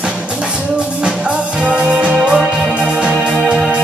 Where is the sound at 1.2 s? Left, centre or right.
Centre.